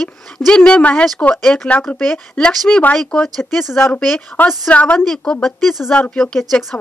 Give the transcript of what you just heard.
जिनमें महेश को 1 लाख रुपए, लक्ष्मी बाई को 36,000 रुपए और श्रावंती को 32,000 रुपयों के चेक।